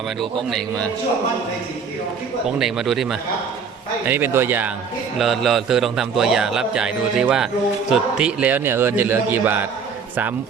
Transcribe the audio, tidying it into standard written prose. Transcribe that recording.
มาดูโป้งเหน่งมา โป้งเหน่งมาดูที่มา อันนี้เป็นตัวอย่างเราเธอลองทำตัวอย่างรับจ่ายดูซิว่าสุทธิแล้วเนี่ยเงินจะเหลือกี่บาทสาม